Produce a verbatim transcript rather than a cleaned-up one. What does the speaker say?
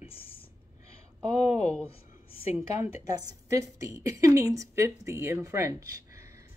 Oh, cinquante, that's fifty. It means fifty in French.